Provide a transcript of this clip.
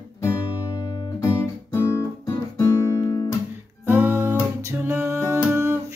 Oh, to love.